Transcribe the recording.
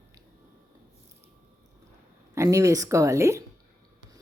అన్నీ వేసుకోవాలి.